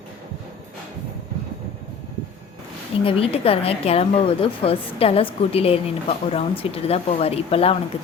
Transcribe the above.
எங்கள் வீட்டுக்காரங்க கிளம்பும்போது ஃபர்ஸ்ட்டாலாம் ஸ்கூட்டியில் ஏறி நின்னுப்பான். ஒரு ரவுண்ட்ஸ் விட்டுட்டு தான் போவார். இப்போல்லாம் அவனுக்கு.